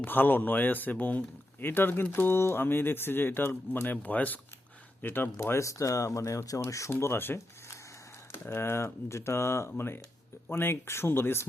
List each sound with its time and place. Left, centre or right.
0.0 s speech: left
6.9 s speech: left